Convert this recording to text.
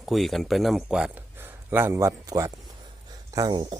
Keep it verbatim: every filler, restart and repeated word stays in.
คุยกันไปน้ำกวาด ล้านวัดกวาด ทาง